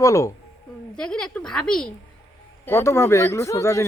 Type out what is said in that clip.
বলো। দেখি না, একটু ভাবি। কত ভাবে? এগুলো সোজা।